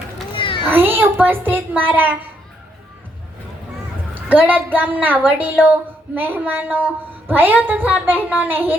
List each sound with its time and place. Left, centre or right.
0.7 s a child's voice: right
4.1 s a woman's voice: right